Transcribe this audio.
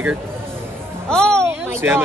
Oh my See how